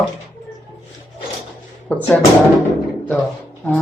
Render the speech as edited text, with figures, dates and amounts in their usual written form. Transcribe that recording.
Buksan na ito.